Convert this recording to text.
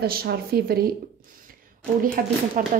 الشهر فيفري، واللي حبيت ن partager.